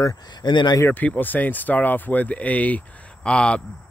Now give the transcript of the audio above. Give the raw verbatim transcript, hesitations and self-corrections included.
And then I hear people saying start off with a uh,